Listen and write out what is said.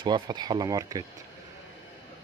أسواق فتح الله ماركت.